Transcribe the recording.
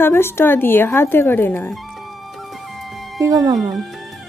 হবে স্ট্র দিয়ে, হাতে করে নয়। কি গো মামাম?